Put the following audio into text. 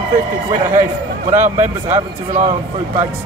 50 quid a head when our members are having to rely on food banks.